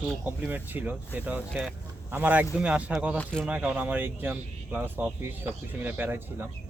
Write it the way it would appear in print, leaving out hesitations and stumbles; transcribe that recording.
Complement ছিল, সেটা হচ্ছে আমার একদমই আসার কথা ছিল না, কারণ আমার exam plus office সব কিছু মিলে প্যারায় ছিলাম।